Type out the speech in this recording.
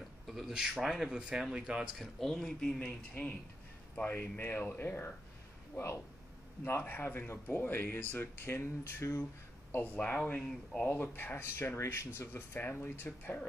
The shrine of the family gods can only be maintained by a male heir. Well, not having a boy is akin to allowing all the past generations of the family to perish.